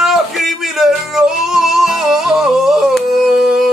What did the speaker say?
Lacrimi.